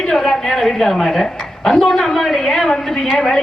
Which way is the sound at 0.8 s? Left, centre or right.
Centre.